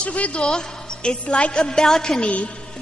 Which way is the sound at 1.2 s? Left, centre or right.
Left.